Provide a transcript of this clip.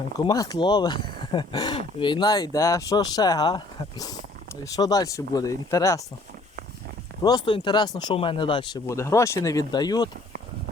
Воєнкомат лове. Війна йде, що ще, га? І що далі буде? Інтересно. Просто інтересно, що в мене далі буде. Гроші не віддають.